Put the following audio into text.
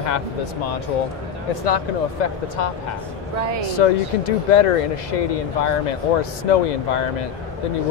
Half of this module, it's not going to affect the top half. Right. So you can do better in a shady environment or a snowy environment than you